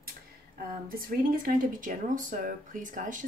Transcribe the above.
This reading is going to be general, so please guys, just